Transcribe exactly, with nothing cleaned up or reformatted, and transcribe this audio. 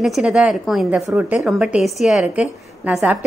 சின்ன சின்னதாக இருக்கும் இந்த ஃப்ரூட்டு, ரொம்ப டேஸ்டியாக இருக்குது. நான் சாப்பிட்டு.